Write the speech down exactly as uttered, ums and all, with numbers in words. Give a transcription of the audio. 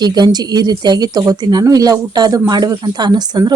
ಗಂಜಿ ಈ ರೀತಿಯಾಗಿ ತಗೋತೀನಿ ನಾನು. ಇಲ್ಲ ಊಟ ಅದು ಮಾಡ್ಬೇಕಂತ ಅನಿಸ್ತಂದ್ರೆ.